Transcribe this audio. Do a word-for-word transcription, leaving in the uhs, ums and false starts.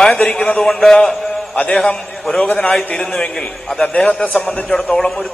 ധരിക്കുന്നത് കൊണ്ട് അദ്ദേഹം പുരോഹിതനായി തീരുന്നുവെങ്കിൽ അത് അദ്ദേഹത്തെ സംബന്ധിച്ചിടത്തോളം ഒരു